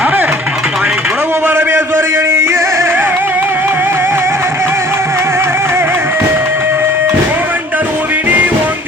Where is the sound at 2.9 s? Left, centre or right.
Right.